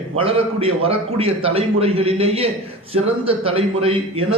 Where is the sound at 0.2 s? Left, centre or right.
Centre.